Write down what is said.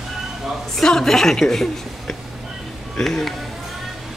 Stop that.